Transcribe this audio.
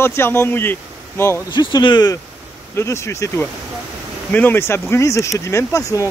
Entièrement mouillé. Bon, juste le dessus, c'est tout. Mais non, mais ça brumise, je te dis même pas ce moment.